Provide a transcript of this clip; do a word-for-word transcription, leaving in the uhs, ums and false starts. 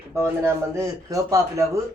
இப்போ வந்து நான் வந்து கேப்பா பிளவு.